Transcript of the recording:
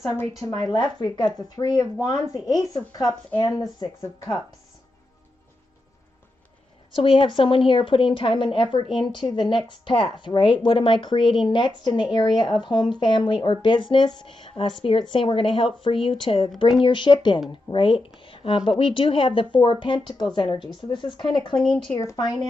Summary to my left, we've got the Three of Wands, the Ace of Cups, and the Six of Cups. So we have someone here putting time and effort into the next path, right? What am I creating next in the area of home, family, or business? Spirit saying we're going to help for you to bring your ship in, right? But we do have the Four of Pentacles energy. So this is kind of clinging to your finances.